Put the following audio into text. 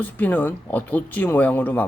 코스피는 도찌 모양으로.